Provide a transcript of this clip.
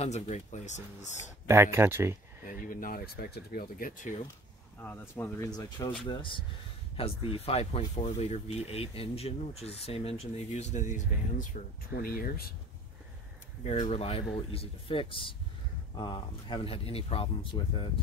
Tons of great places. Backcountry. That you would not expect it to be able to get to. That's one of the reasons I chose this. Has the 5.4 liter V8 engine, which is the same engine they've used in these vans for 20 years. Very reliable, easy to fix. Haven't had any problems with it.